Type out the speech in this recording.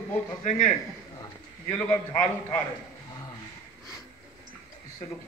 बहुत हंसेंगे, ये लोग अब झाड़ू उठा रहे हैं, इससे लोग।